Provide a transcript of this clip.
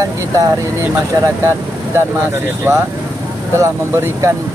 Kita hari ini masyarakat dan mahasiswa telah memberikan